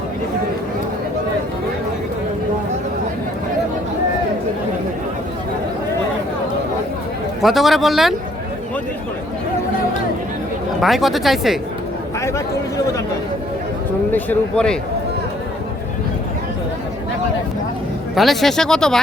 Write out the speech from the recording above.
কত করে বললেন ভাই? কত চাইছে? 40-এর উপরে। তাহলে শেষে কত ভাই?